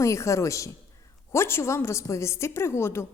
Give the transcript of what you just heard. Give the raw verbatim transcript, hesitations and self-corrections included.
Мої хороші, хочу вам розповісти пригоду.